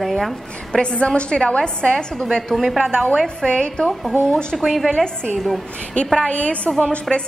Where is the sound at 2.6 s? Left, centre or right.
Centre.